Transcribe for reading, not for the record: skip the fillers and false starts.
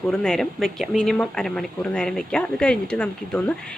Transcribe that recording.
നേരം വെക്കുക, മിനിമം അരമണിക്കൂർ നേരം വെക്കുക. അത് കഴിഞ്ഞിട്ട് നമുക്കിതൊന്ന്